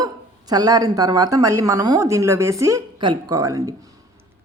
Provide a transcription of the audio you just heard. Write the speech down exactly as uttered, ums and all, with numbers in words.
చల్లారిన తర్వాత మళ్ళీ మనము దీనిలో వేసి కలుపుకోవాలండి.